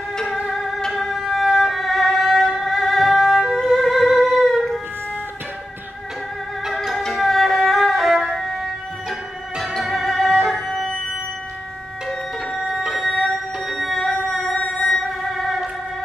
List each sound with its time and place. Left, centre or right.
0.7 s violin: centre
2.6 s music: centre
6.6 s music: centre
9.6 s music: centre
12.5 s music: centre